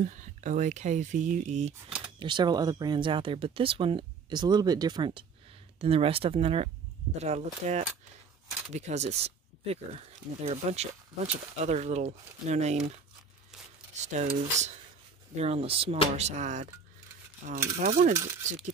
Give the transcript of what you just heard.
Oakvue. There's several other brands out there, but this one is a little bit different than the rest of them that I looked at because it's bigger. Now, there are a bunch of other little no-name stoves. They're on the smaller side. But I wanted to get